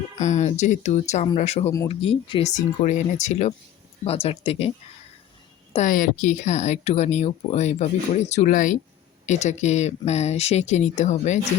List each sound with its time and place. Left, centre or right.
0.2 s speech: left
5.7 s speech: left